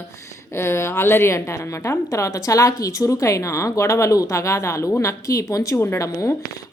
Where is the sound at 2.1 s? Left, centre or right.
Left.